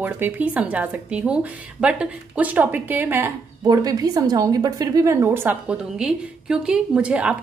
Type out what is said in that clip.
Board पे भी समझा सकती हूँ, बट कुछ टॉपिक के मैं बोर्ड पे भी समझाऊंगी, बट फिर भी मैं नोट्स आपको दूंगी क्योंकि मुझे आप।